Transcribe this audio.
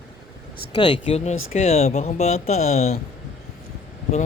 Sky, cute mo Sky ah. Baka bata ah. Parang